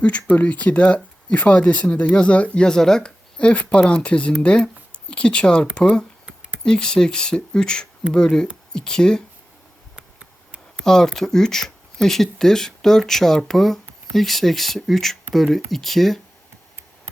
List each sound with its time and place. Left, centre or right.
0.0 s speech: left
9.9 s a sound: right
10.8 s speech: centre